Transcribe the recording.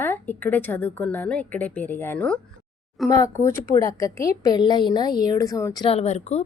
ఇక్కడే చదువుకున్నాను, ఇక్కడే పెరిగాను. మా కూచిపూడి అక్కకి పెళ్ళయిన 7 సంవత్సరాల వరకు.